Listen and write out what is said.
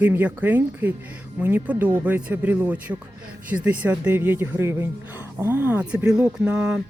М'якенький, мені подобається брілочок, 69 гривень. А, це брілок на.